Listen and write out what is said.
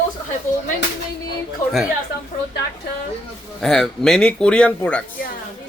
Also have many, many Korea some product. হ্যাঁ, many Korean products. Yeah.